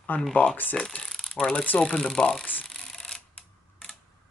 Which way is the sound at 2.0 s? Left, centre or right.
Centre.